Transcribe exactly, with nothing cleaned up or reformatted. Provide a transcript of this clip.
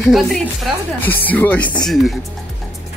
Бодрит, правда? Все, иди.